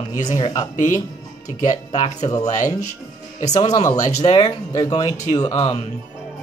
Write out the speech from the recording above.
Using her up B to get back to the ledge. If someone's on the ledge there, they're going to